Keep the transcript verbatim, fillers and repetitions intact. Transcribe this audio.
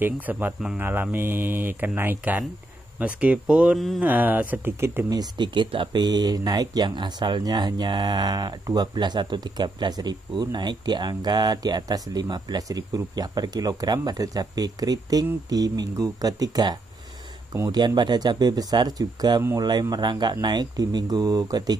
Sempat mengalami kenaikan meskipun uh, sedikit demi sedikit, tapi naik yang asalnya hanya dua belas atau tiga belas ribu naik di angka di atas lima belas ribu rupiah per kilogram pada cabai keriting di minggu ketiga. Kemudian pada cabai besar juga mulai merangkak naik di minggu ketiga.